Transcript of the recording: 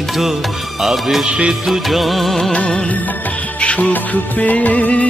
আবেশে দুজন সুখ পেয়ে।